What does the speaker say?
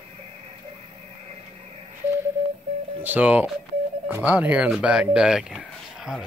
So I'm out here on the back deck, hot.